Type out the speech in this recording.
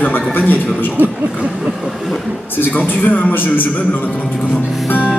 Vas m'accompagner, tu vas pas chanter. D'accord. C'est quand tu veux, hein, moi je meuble en attendant que tu commences.